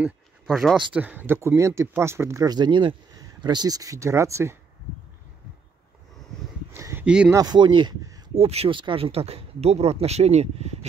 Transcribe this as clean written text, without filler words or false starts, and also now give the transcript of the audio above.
Пожалуйста, документы, паспорт гражданина Российской Федерации. И на фоне общего, скажем так, доброго отношения.